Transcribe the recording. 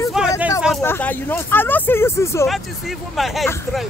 Why I dey inside water? You know. I no see you since o. Can't you see even my hair is drenched?